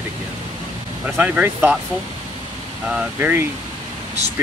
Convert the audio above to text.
To give. But I find it very thoughtful, very